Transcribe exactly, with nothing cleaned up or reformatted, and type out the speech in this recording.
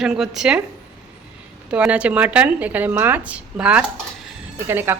করছে। তো এখানে আছে মাটন, এখানে মাছ, ভাত, এখানে কাকু।